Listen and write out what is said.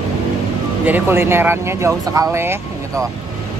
Jadi kulinerannya jauh sekali gitu.